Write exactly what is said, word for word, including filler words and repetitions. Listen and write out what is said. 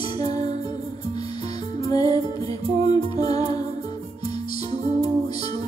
Me pregunta su